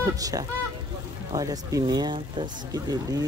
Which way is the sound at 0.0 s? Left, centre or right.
Centre.